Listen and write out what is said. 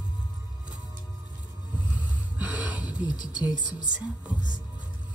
I need to take some samples.